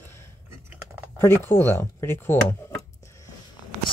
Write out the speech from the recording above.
Pretty cool, though. Pretty cool.